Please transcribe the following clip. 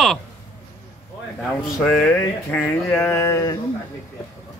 Não sei quem é.